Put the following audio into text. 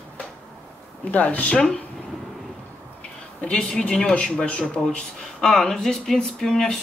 Дальше. Надеюсь, видео не очень большое получится. А, ну здесь, в принципе, у меня все.